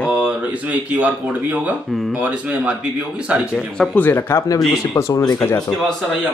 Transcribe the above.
और इसमें QR code भी होगा और इसमें MRP भी होगी, सारी चीजें सब कुछ दे रखा है आपने, बिल्कुल सिंपल सोबर में देखा जाए तो। उसके बाद सर आइए।